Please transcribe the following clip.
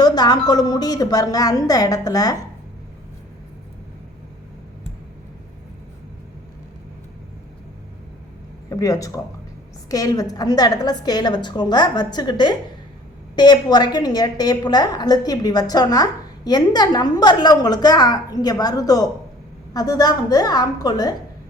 இந்த ஆம்கோல் முடியுது பாருங்கள், அந்த இடத்துல இப்படி வச்சுக்கோங்க. ஸ்கேல் வச்சு அந்த இடத்துல ஸ்கேலை வச்சுக்கோங்க. வச்சுக்கிட்டு டேப் வரைக்கும் நீங்கள் டேப்பில் அழுத்தி இப்படி வச்சோன்னா எந்த நம்பரில் உங்களுக்கு இங்கே வருதோ அதுதான் வந்து ஆம்கோல்.